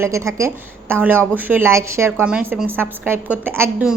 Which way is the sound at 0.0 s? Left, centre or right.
Centre.